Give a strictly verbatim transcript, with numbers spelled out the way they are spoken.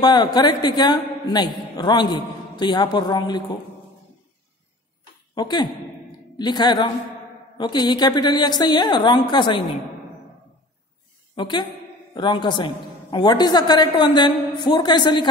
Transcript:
Correct है क्या? नहीं, रॉन्ग है, तो यहां पर रॉन्ग लिखो। ओके, लिखा है रॉन्ग। ओके, ये कैपिटल एक्स नहीं है, रॉन्ग का साइन है। ओके, रॉन्ग का sign. What is the correct one then? Four कैसे लिखा?